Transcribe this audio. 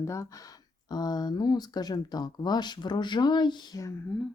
Да? Ну, скажімо так, ваш врожай, ну,